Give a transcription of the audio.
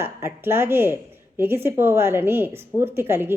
అట్లాగే ఎగిసిపోవాలని స్ఫూర్తి కలిగి.